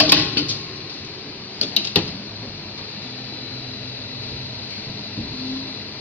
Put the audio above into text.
(no speech)